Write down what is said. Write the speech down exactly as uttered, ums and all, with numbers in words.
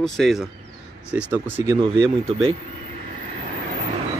Vocês, ó. Vocês estão conseguindo ver muito bem.